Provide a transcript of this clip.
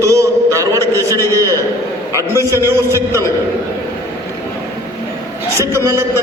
Dharwad ಕೆಸಿಡಿಗೆ admission ಏನು ಸಿಕ್ತ ನನಗೆ. ಸಿಕ್ಕ ಮೇಲೆ.